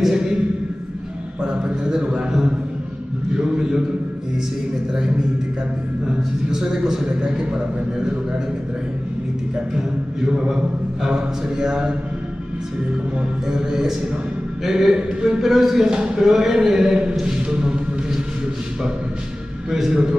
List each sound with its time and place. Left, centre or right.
0.0 s a sound: centre
1.6 s a man's voice: centre
4.9 s a man's voice: centre
9.8 s a man's voice: centre
13.5 s a man's voice: centre
15.8 s a man's voice: centre
19.7 s a man's voice: centre